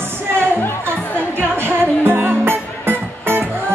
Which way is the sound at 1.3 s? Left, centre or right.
Right.